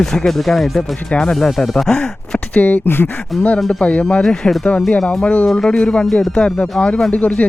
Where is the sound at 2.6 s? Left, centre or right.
Left.